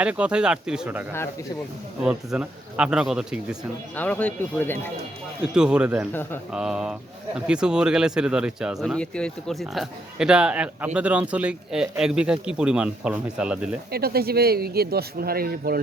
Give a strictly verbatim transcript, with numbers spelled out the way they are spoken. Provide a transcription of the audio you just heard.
আরে কথাই আটত্রিশশো টাকা আটত্রিশশো বলতে বলতেছে না। আপনারা কত ঠিক দিচ্ছেন? আমরা একটু উপরে দেন। একটু উপরে দেন। ও, আর কিছু উপরে গেলে ছেড়ে দেওয়ার ইচ্ছা আছে না? ওই নিয়ে তো করছি তা। এটা এক- আপনাদের অঞ্চলে এ- এক বিঘা কি পরিমাণ ফলন হয়েছে আল্লাহ দিলে? এটা তো হিসেবে গিয়ে দশ পনেরো হিসেবে ফলন।